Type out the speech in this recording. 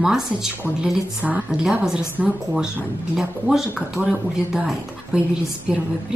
Масочку для лица, для возрастной кожи, для кожи, которая увядает. Появились первые